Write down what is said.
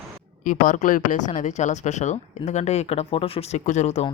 ఈ పార్కులో ఈ ప్లేస్ అనేది చాలా స్పెషల్. ఎందుకంటే ఇక్కడ ఫోటో షూట్స్ ఎక్కువ జరుగుతూ ఉంటాయి.